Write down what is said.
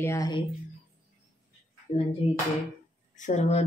आहे. म्हणजे इथे सर्व.